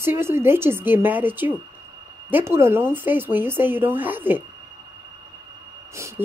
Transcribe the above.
Seriously, they just get mad at you. They put a long face when you say you don't have it.